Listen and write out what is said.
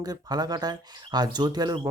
ফালাকাটায় আর জ্যোতি আলুর।